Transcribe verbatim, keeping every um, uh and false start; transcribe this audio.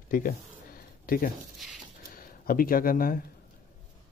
ठीक है, ठीक है। अभी क्या करना है?